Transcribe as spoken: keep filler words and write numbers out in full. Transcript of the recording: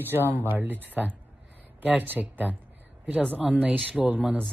Ricam var lütfen. Gerçekten. Biraz anlayışlı olmanızı.